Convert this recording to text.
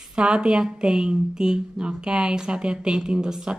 State attenti, ok? State attenti, indossate.